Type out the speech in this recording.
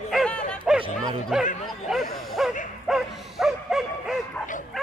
J'ai mal au dos.